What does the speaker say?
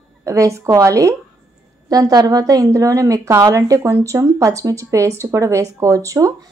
వేసుకోవాలి. దాని తర్వాత ఇందులోనే మీకు కావాలంటే కొంచెం పచ్చిమిర్చి పేస్ట్ కూడా వేసుకోవచ్చు.